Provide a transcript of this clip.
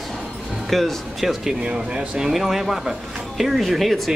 Because Chelsea kicked me out of the house and we don't have Wi-Fi. Here's your headset.